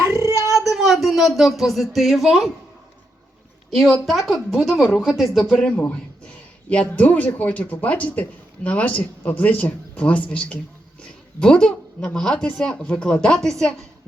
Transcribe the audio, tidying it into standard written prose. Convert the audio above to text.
Зарядимо один одного позитивом. І отак от будемо рухатись до перемоги. Я дуже хочу побачити на ваших обличчях посмішки. Буду намагатися викладатися.